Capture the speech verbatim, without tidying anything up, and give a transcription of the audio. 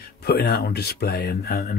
putting out on display and, and, and